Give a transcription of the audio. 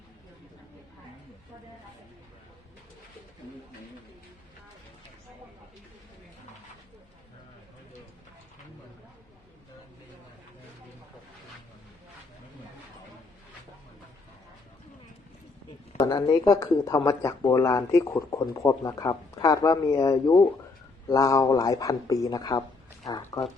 ส่วนอันนี้ก็คือธรรมจักรโบราณที่ขุดค้นพบนะครับ คาดว่ามีอายุ ราวหลายพันปีนะครับ ก็